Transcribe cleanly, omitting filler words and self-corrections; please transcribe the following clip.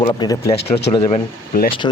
আপনি এটা প্লে স্টোরে চলে যাবেন। প্লে স্টোরে।